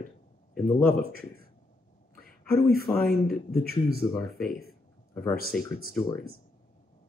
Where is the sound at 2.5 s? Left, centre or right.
Left.